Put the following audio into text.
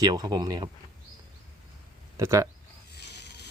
ขียวครับผมนี่ครับ แล้วก็